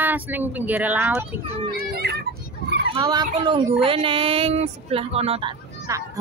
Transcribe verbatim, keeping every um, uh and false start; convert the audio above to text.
Ning pinggir laut iku. Mau aku lungguhe ning sebelah kono tak tak.